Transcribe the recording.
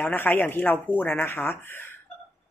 นะคะ อย่างที่เราพูดนะคะ